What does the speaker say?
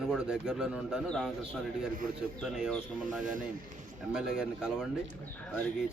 కూడా దగ్గరలోనే ఉంటాను. రామకృష్ణారెడ్డి గారికి కూడా చెప్తాను, ఏ అవసరం ఉన్నా కానీ ఎమ్మెల్యే గారిని కలవండి. వారికి.